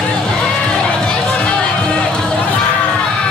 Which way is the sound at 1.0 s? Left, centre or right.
Centre.